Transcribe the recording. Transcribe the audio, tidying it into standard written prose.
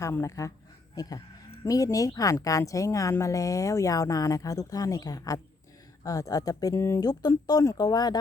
ำนะคะนี่ค่ะ มีดนี้ผ่านการใช้งานมาแล้วยาวนานนะคะ ทุกท่านนี่ค่ะอาจจะเป็นยุคต้นๆก็ว่าได้